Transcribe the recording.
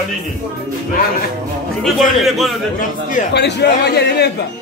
Nini? Subiri kwa ile kwanza. Kwani shule moja dereva?